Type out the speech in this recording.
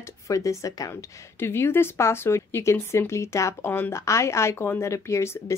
For this account. To view this password, you can simply tap on the eye icon that appears